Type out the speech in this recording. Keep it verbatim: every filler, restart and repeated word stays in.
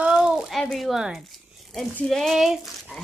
Hello everyone, and today I